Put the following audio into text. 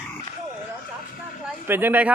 เป็นจังไดครับ